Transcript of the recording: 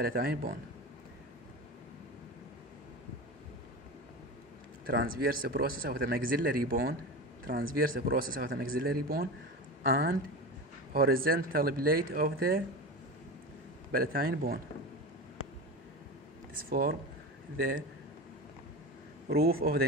Palatine bone. Transverse process of the maxillary bone, transverse process of the maxillary bone and horizontal plate of the palatine bone. This form the roof of the.